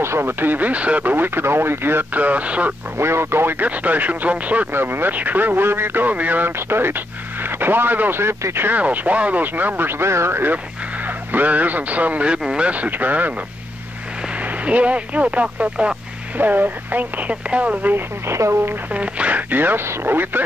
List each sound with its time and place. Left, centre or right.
0.0 s speech: right
1.1 s speech: right
3.0 s speech: right
4.7 s speech: right
6.7 s speech: right
8.6 s speech: right
11.1 s speech: right
14.4 s speech: right
16.3 s speech: right
17.9 s a woman's voice: right
18.9 s speech: right